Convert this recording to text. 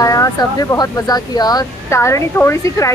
आया, सबने बहुत मज़ा किया। तारिणी थोड़ी सी क्राई।